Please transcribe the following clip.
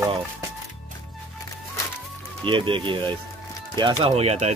वाह, ये देखिए गाइस कैसा हो गया था।